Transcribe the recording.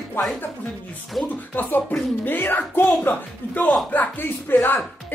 40% de desconto na sua primeira compra. Então, ó, pra que esperar?